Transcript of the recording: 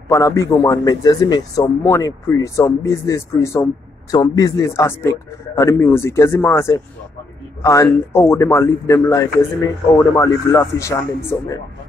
Pan a big woman meds, you see me? Some money pre, some business pre, some business aspect of the music, you see me I say? And how them a live them life, you see me? How them a live lavish and them something.